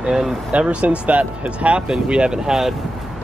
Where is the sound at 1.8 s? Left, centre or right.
Centre.